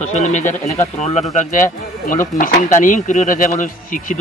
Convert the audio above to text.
Social media eneka troll la dudak je ngoluk Mising tani kídídé je ngoluk Sixth Schedule.